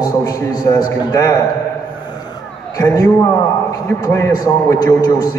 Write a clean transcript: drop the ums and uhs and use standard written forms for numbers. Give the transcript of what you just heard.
So she's asking, Dad, can you play a song with JoJo?